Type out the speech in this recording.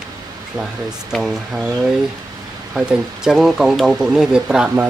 ផ្លាស់រេស្តុងហើយហើយតែអញ្ចឹងកងដងពួកនេះវាប្រាប់មក។